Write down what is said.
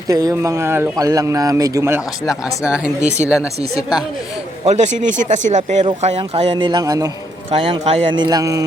Ito yung mga lokal lang na medyo malakas-lakas na hindi sila nasisita. Although sinisita sila pero kayang-kaya nilang.